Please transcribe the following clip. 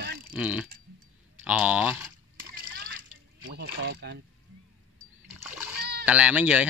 อืม อ๋อ หัวพอๆกัน แต่แลไม่เยอะ